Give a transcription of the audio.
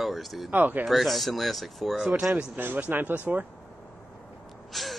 Hours, dude. Oh, okay. I'm sorry. Practicing lasts like 4 hours. So what time is it then? What's 9 plus 4?